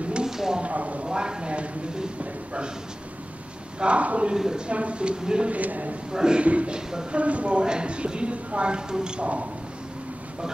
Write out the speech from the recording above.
New form of the black man's religious expression. Gospel music attempts to communicate and express the principle and teach Jesus Christ through song.